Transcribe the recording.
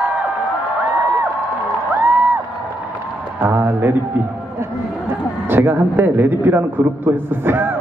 아, Let It Be. 제가 한때 Let It Be라는 그룹도 했었어요.